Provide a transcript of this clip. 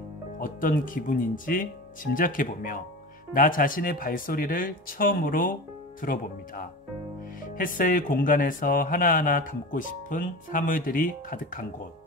어떤 기분인지 짐작해보며 나 자신의 발소리를 처음으로 들어봅니다. 헤세의 공간에서 하나하나 담고 싶은 사물들이 가득한 곳.